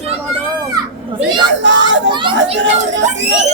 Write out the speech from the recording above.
ಸಿಗಲ್ಲ.